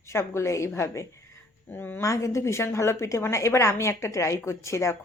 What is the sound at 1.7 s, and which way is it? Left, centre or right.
Speech, left.